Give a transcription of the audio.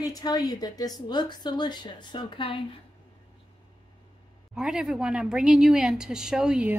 I tell you that this looks delicious, okay? All right, everyone, I'm bringing you in to show you.